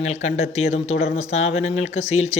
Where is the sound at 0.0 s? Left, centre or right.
Left.